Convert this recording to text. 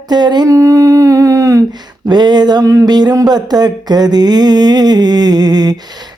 கர்த்தரின் வேதம் விரும்பத்தக்கது.